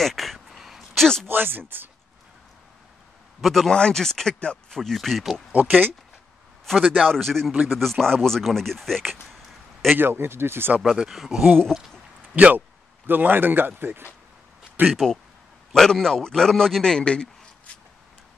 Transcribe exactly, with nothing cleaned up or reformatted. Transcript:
Just wasn't. But the line just kicked up for you people, okay? For the doubters who didn't believe that this line wasn't gonna get thick. Hey, yo, introduce yourself, brother. Who, who yo, the line done got thick. People, let them know. Let them know your name, baby.